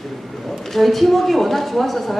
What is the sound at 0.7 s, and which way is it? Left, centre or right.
A woman's voice, centre.